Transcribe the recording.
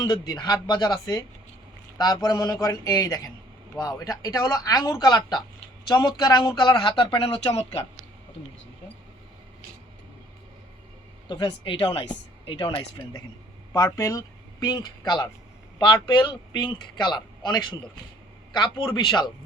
আনন্দের দিন, হাট বাজার আছে। তারপরে মনে করেন এই দেখেন, ওয়াও, এটা এটা হলো আঙুর কালারটা, চমৎকার আঙুর কালার, হাতার প্যানেলও চমৎকার। কত মিনিট আছে এটা? তো ফ্রেন্ডস, এইটাও নাইস, এইটাও নাইস ফ্রেন্ডস। দেখেন purple pink colour, purple pink colour, অনেক সুন্দর, কাপড় বিশাল।